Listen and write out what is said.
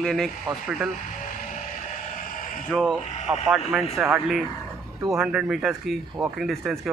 Clinic hospital, जो apartment से hardly 200 metres की वॉकिंग डिस्टेंस के।